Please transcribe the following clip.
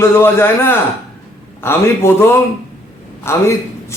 দেওয়া যায় না। আমি প্রথম আমি।